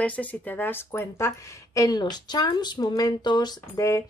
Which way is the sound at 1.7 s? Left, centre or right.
Left.